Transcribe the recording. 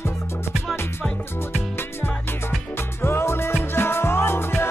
Qualified to put in the Crown him Jehovah.